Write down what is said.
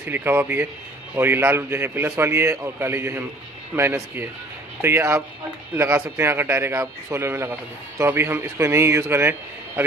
लिखा हुआ भी है। और ये लाल जो है प्लस वाली है और काली जो है माइनस की है। तो ये आप लगा सकते हैं, अगर डायरेक्ट आप सोलर में लगा सकते हैं। तो अभी हम इसको नहीं यूज़ कर रहे हैं। अभी।